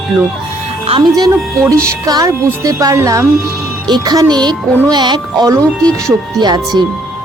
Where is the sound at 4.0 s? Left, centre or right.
Right.